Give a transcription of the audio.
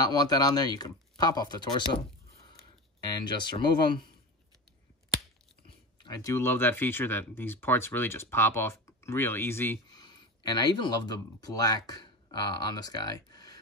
Not want that on there, you can pop off the torso and just remove them. I do love that feature that these parts really just pop off real easy. And I even love the black on this guy.